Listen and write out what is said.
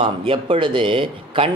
எப்பொழுது கண்.